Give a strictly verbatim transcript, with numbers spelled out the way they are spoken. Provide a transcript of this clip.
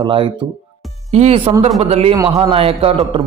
ಲಾಯಿತು. ಈ ಸಂದರ್ಭದಲ್ಲಿ ಮಹಾನಾಯಕ ಡಾಕ್ಟರ್.